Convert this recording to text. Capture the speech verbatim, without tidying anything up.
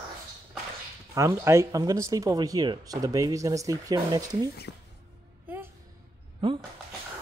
I'm I, I'm gonna sleep over here. So the baby's gonna sleep here next to me? Hmm?